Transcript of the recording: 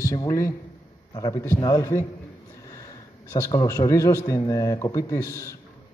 Σύμβουλοι, αγαπητοί συνάδελφοι, σας καλωσορίζω στην κοπή της